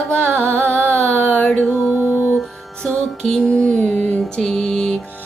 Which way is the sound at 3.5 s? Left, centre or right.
Left.